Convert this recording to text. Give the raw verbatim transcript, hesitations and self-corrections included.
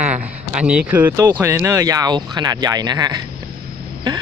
อันนี้คือตู้คอนเทนเนอร์ยาวขนาดใหญ่นะฮะ